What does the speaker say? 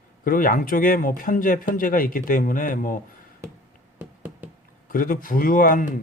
그리고 양쪽에 뭐 편재가 있기 때문에 뭐 그래도 부유한